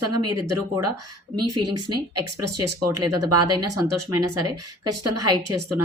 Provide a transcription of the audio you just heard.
మీరిద్దరూ కూడా మీ ఫీలింగ్స్ని ఎక్స్ప్రెస్ చేసుకోవట్లేదు. అది బాధ అయినా సంతోషమైనా సరే ఖచ్చితంగా హైడ్ చేస్తున్నారు.